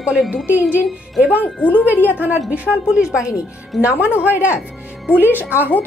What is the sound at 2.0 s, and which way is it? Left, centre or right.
Speech, right.